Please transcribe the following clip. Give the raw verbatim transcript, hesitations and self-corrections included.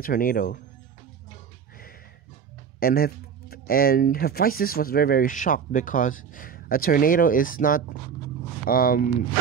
Tornado. And if and Hephaestus was very, very shocked because a tornado is not um.